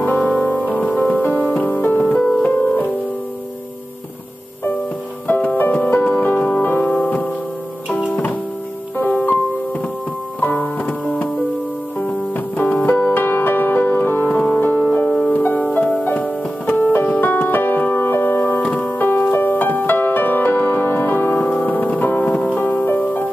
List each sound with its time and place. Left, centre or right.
0.0 s music: left
1.7 s music: left
2.1 s music: centre
2.6 s music: left
5.6 s music: left
8.1 s music: left
10.4 s keyboard: left
12.5 s music: left
18.6 s music: left